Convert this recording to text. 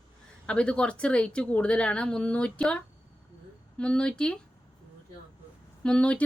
അപ്പോൾ ഇത് കുറച്ച് റേറ്റ് കൂടുതലാണ്. 300 300.